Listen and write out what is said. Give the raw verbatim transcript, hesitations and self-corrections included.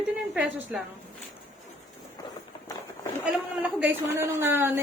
thirty-nine pesos lang. Alam mo naman ako guys, kung ano nung na,